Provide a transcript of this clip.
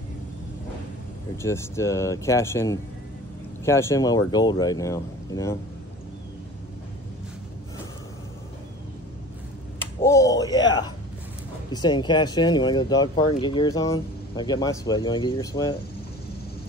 Or just cash in while we're gold right now, you know? Oh, yeah. You saying cash in? You want to go to the dog park and get yours on? I get my sweat. You want to get your sweat?